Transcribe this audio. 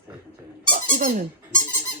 이거는.